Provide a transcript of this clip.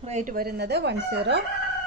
Rate വരുന്നത് 10.